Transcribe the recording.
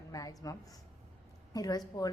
Maximum. ఈరోజు.